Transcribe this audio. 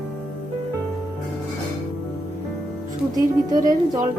সুজির ভিতরের জল।